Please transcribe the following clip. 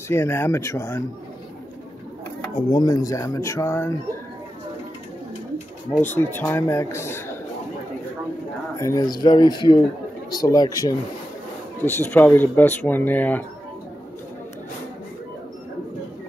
See an Amitron, a woman's Amitron, mostly Timex, and there's very few selection. This is probably the best one there.